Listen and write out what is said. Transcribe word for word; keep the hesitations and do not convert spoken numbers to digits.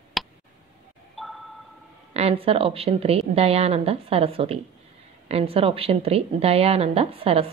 Answer option three Dayananda Saraswati. Answer option three Dayananda Saraswati.